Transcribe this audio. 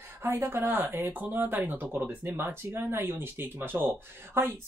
はい、だから、このあたりのところですね、間違えないようにしていきましょう。はい。